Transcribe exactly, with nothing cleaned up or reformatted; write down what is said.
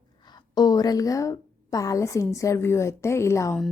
ఓవరాల్గా palace inside view అయితే ఇలా ఉంది.